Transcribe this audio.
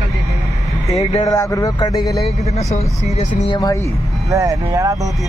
1-1.5 लाख रुपए कड़े के लेके कितने सीरियस नहीं है भाई। मैं नहीं यार 2-3।